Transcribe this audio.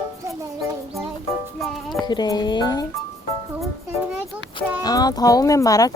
내가 이거 해줄게. 그래. 더울 땐 해줄게. 아, 더우면 말할게.